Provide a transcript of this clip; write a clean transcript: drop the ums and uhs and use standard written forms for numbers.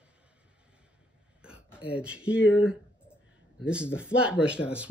Edge here. And this is the flat brush that I